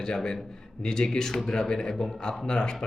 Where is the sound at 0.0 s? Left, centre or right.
Centre.